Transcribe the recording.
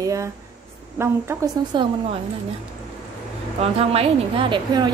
Bong tróc cái sơn sơn bên ngoài thế này nha. Còn thân máy thì nhìn khá là đẹp.